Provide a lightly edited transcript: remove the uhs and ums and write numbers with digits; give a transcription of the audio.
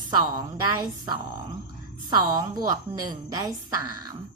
2ได้2 2บวก1ได้3